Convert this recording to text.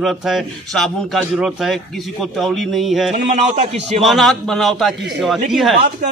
जरूरत है, साबुन का जरूरत है, किसी को तौली नहीं है। मानवता की सेवा, मानवता की सेवा की है।